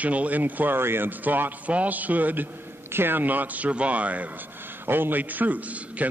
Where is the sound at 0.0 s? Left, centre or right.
Right.